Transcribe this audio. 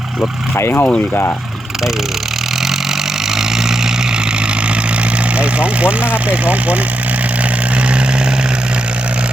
รถไถเฮานี่ก็ได้สองผลนะครับ ได้สองผล